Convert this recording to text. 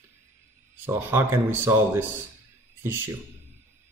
So how can we solve this issue?